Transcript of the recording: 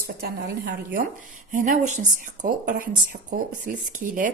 تاعنا لنهار اليوم. هنا واش نسحقوا؟ راح نسحقوا 3 كيلات.